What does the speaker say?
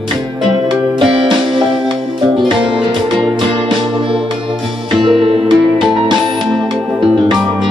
(no speech)